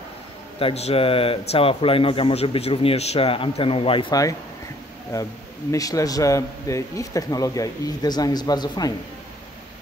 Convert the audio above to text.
Także cała hulajnoga może być również anteną Wi-Fi. Myślę, że ich technologia i ich design jest bardzo fajny.